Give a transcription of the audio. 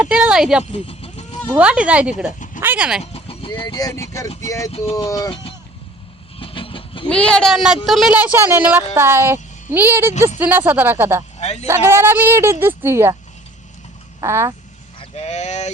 गुवाहाटीला जायची आपली, गुवाहाटी जाय तिकडं, आहे का नाही? येड्यानी करतीय तू. मी येड्या नाही, तुम्ही लय शाण्याने वागताय. मी येडीत दिसते ना सदरा कदा सगळ्याला मी येडीत दिसते या. हा. अगं.